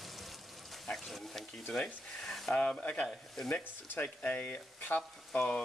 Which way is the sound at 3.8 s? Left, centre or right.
Left.